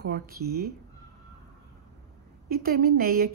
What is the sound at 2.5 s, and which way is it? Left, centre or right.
Speech, right.